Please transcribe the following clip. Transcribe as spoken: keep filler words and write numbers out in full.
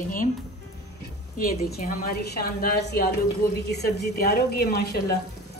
ये देखिए हमारी शानदार सी आलू गोभी की सब्ज़ी तैयार हो गई है माशाल्लाह।